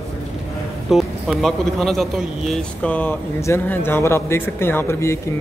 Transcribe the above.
तो और मैं आपको दिखाना चाहता हूँ ये इसका इंजन है, जहाँ पर आप देख सकते हैं यहाँ पर भी एक।